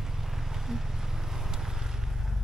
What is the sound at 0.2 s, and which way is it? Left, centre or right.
Vehicle, centre.